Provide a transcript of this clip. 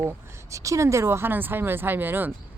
시키는 대로 하는 삶을 살면은.